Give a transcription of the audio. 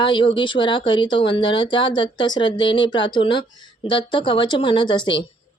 योगीश्वरा करीतो वंदन. त्या दत्त श्रद्धेने प्रार्थून दत्त कवच म्हणत असे.